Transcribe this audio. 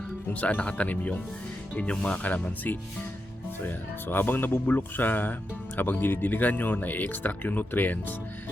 kung saan nakatanim yung inyong mga kalamansi. So yan. So habang nabubulok siya, habang dinidiligan nyo, na-extract yung nutrients.